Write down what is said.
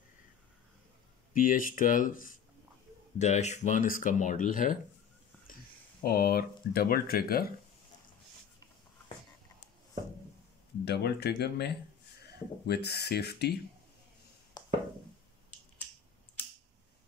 PH12-1 इसका model है और डबल ट्रिगर में विथ सेफ्टी।